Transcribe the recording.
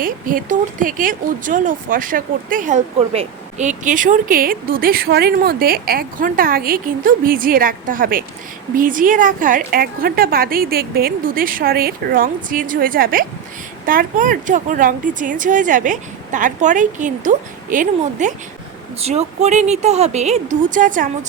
ভেতর থেকে উজ্জ্বল ও ফর্সা করতে হেল্প করবে। এই কেশরকে দুধের সরের মধ্যে 1 ঘন্টা আগে কিন্তু ভিজিয়ে রাখতে হবে। ভিজিয়ে রাখার 1 ঘন্টা বাদেই দেখবেন দুধের সরের রং চেঞ্জ হয়ে যাবে। তারপর যখন রংটি চেঞ্জ হয়ে যাবে তারপরেই কিন্তু এর মধ্যে যোগ করে নিতে হবে 2 চা চামচ।